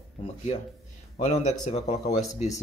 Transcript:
Vamos aqui, ó. Olha onde é que você vai colocar o USB.